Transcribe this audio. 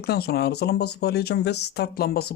Sonra arıza lambası bağlayacağım ve start lambası.